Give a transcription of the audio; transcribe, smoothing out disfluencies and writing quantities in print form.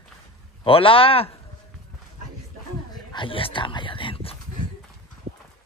Hola. Ahí están allá adentro.